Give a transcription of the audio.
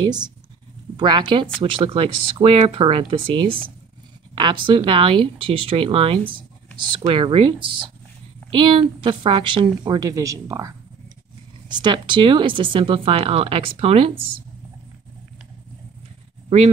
Brackets, which look like square parentheses, absolute value, two straight lines, square roots, and the fraction or division bar. Step two is to simplify all exponents.